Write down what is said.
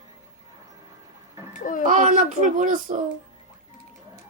아, 나 불 버렸어.